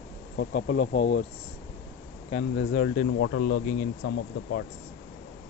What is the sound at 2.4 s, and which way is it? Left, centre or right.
Speech, left.